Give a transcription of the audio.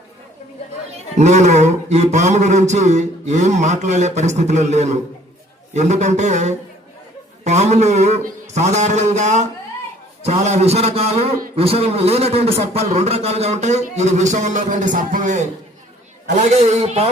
నేను ఈ పాము గురించి ఏం మాట్లాడే పరిస్థితిలో లేను. ఎందుకంటే పాములు సాధారణంగా చాలా విష రకాలు, విషం లేనటువంటి సర్పాలు రెండు రకాలుగా ఉంటాయి. ఇది విషం ఉన్నటువంటి సర్పమే. అలాగే ఈ పాము.